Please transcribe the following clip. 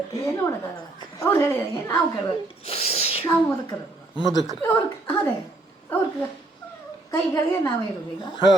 ಏನು ಮಾಡೋಕ್ಕಾಗಲ್ಲ. ಅವ್ರು ಹೇಳಿದಂಗೆ ನಾವು ಕೇಳಬೇಕು. ನಾವು ಮುದುಕರು. ಮುದುಕರು. ಅವ್ರ ಅದೇ ಅವ್ರ ಕೈಗಳಿಗೆ ನಾವೇ ಇರೋದು ಈಗ.